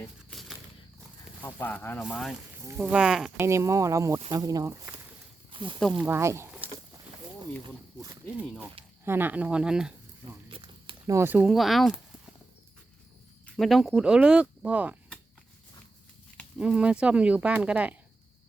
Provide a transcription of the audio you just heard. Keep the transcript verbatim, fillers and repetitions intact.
เข้าป่าหาหน่อไม้ เพราะว่าไอในหม้อเราหมดนะพี่น้อง มาต้มไว้ โอ้มีคนขุดเอ้นี่เนาะ หานะนอนนั่นนะ หน่อ หน่อสูงก็เอา ไม่ต้องขุดเอาลึกพ่อ เอามาซ่อมอยู่บ้านก็ได้